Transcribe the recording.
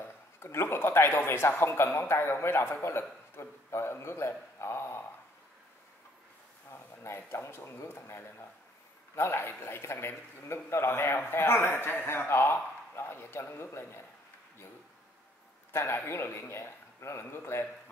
Lúc mà có tay tôi về sau không cần ngón tay đâu, mới đầu phải có lực. Tôi rồi ngước lên đó. Đó, cái này chống xuống ngước thằng này lên thôi, nó lại lại cái thằng này nó đòi theo, thấy không? Nó lại chạy theo. Đó, đó vậy cho nó ngước lên vậy, giữ. Thằng này yếu là luyện vậy, nó là ngước lên.